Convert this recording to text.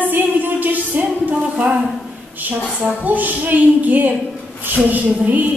Юлчӗҫ сӗм тӑлӑха, ҫапса хуҫрӗ инкек ҫӗршыври.